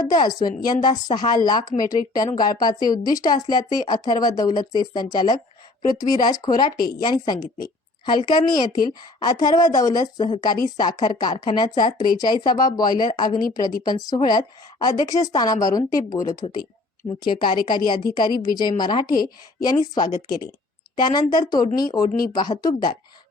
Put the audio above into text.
असून यंदा 6 lakh metric ton गाळपाचे उद्दिष्ट असल्याचे अथर्व दौलतचे संचालक पृथ्वीराज खोराटे यांनी सांगितले. हलकर्णी येथील अथर्व दौलत सहकारी साखर कारखान्याचा 43वा बॉयलर अग्निप्रदीपन सोहळ्यात अध्यक्षस्थानावरून ते बोलत होते. मुख्य कार्यकारी अधिकारी विजय मराठे यांनी स्वागत केले. त्यानंतर तोडणी ओढणी वाहतूकदार.